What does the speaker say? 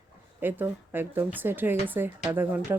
এই তো একদম সেট হয়ে গেছে আধা ঘন্টা।